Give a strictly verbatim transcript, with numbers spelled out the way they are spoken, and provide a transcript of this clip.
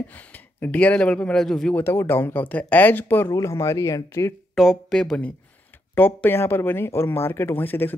D R A level पे मेरा जो व्यू होता है वो डाउन का होता है। As per rule हमारी एंट्री टॉप पे बनी, टॉप पे यहाँ पर बनी और मार्केट वहीं से देख सकते।